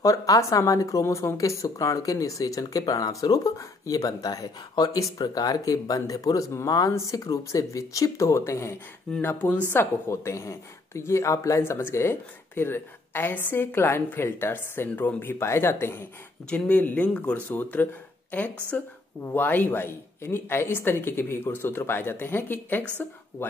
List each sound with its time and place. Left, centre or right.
0.0 s a woman's voice: left
9.2 s a woman's voice: left
16.4 s a woman's voice: centre